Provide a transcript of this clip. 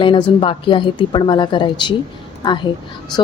Line अजून बाकी आहे, ती पण मला करायची आहे. सो.